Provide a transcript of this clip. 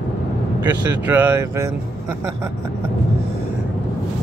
Chris is driving.